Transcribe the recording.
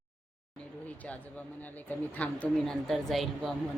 आणि रुहीचे आजोबा म्हणाले का मी थांबतो, मी नंतर जाईल बा म्हणून.